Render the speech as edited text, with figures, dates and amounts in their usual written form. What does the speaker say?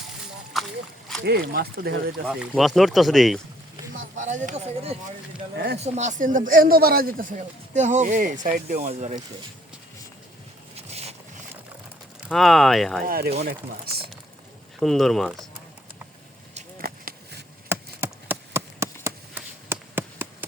এই মাছ তো দেখা যাইতাছে। মাছ নড়তেছে দেই। মাছ এন্দো বাড়া যেতেছে। এই সাইড দিয়ে মাছ বাড়াইছে। হায় হায়, আরে অনেক মাছ, সুন্দর মাছ।